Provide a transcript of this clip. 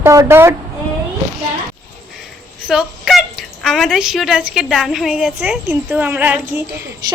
So কাট, আমাদের shoot আজকে ডান হয়ে গেছে, কিন্তু আমরা আর কি।